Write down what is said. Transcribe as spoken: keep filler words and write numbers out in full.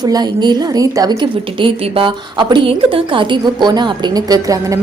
ஃபுல்லா இங்க எல்லாரையும் தவிக்க விட்டுட்டே தீபா, அப்படி எங்க தான் கார்த்தி இவ போனா அப்படின்னு கேக்குறாங்க. நம்ம.